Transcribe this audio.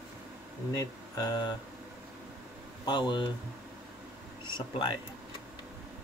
Need a power supply.